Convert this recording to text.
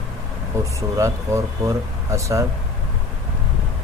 खूबसूरत और पुर असर।